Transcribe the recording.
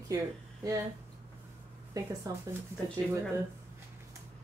Cute. Yeah. Think of something to do with this.